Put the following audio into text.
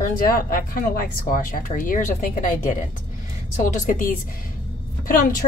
Turns out I kind of like squash after years of thinking I didn't. So we'll just get these put on the tray.